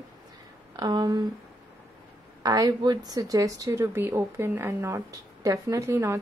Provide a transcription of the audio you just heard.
I would suggest you to be open and not, definitely not.